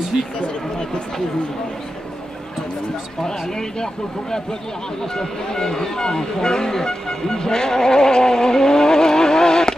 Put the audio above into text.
Voilà, le leader que vous pouvez applaudir, hein, il se fait bien pour lui.